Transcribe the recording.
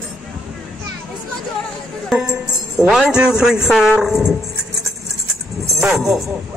1 2 3 4 boom.